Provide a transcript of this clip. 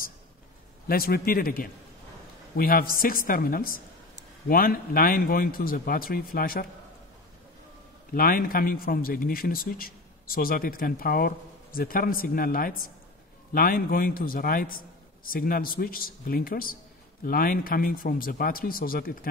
Let's repeat it again. We have 6 terminals, one line going to the battery flasher, line coming from the ignition switch so that it can power the turn signal lights, line going to the right signal switch blinkers, line coming from the battery so that it can